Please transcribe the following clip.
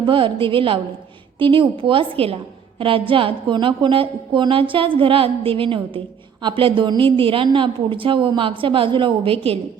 भर दिवे लावले. तिने उपवास केला. राज्यात कोणाच्याच घरात दिवे नव्हते. आपल्या दोन्ही दिरांना पुढच्या व मागच्या बाजूला उभे केले.